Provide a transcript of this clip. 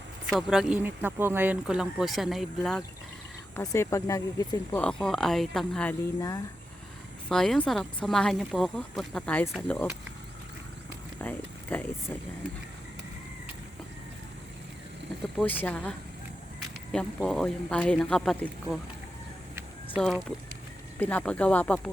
Sobrang init na po, ngayon ko lang po siya na-vlog. Kasi pag nagigising po ako ay tanghali na. So ayan, sarap. Samahan niyo po ako. Punta tayo sa loob. Alright guys, so yan. Ito po siya. Yan po, oh, yung bahay ng kapatid ko. So, pinapagawa pa po.